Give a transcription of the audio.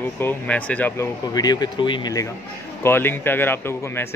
को मैसेज आप लोगों को वीडियो के थ्रू ही मिलेगा। कॉलिंग पे अगर आप लोगों को मैसेज।